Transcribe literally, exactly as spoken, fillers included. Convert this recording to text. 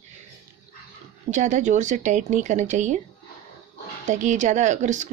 ज़्यादा ज़ोर से टाइट नहीं करना चाहिए, ताकि ये ज़्यादा अगर स्क्रू।